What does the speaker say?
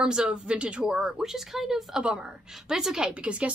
Terms of vintage horror, which is kind of a bummer. But it's okay, because guess